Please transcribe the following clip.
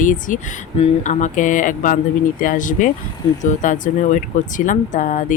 দাঁড়িয়েছি, আমাকে এক বান্ধবী নিতে আসবে, তো তার জন্য ওয়েট করছিলাম। তা।